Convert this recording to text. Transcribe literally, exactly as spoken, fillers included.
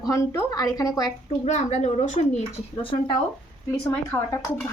ঘন্ট। আর এখানে কয়েক টুকরো আমরা রসুন নিয়েছি, রসুনটাও এই সময় খাওয়াটা খুব।